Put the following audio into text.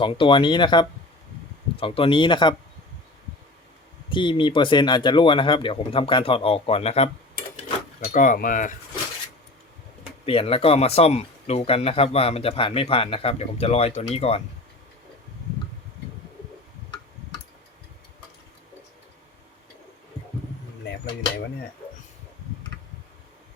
2ตัวนี้นะครับ2ตัวนี้นะครับ ที่มีเปอร์เซ็นต์อาจจะรั่วนะครับ เดี๋ยวผมทำการถอดออกก่อนนะครับ แล้วก็มา เปลี่ยนแล้วก็มาซ่อมดูกันนะครับ ว่ามันจะผ่านไม่ผ่านนะครับ เดี๋ยวผมจะลอยตัวนี้ก่อน แหนบเราอยู่ไหนวะเนี่ย